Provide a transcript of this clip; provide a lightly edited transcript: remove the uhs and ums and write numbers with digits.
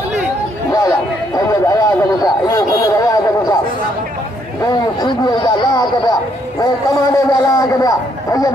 واهه واهه سيد اياز علي شاهه، اهو سيد اياز علي شاهه جنهن سي بي آء جا لاهه ڪڍيا، جنهن ڪمانڊو جا لاهه ڪڍيا، سيد.